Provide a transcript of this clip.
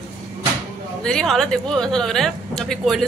मेरी हालत देखो, ऐसा लग रहा है अभी कोयले।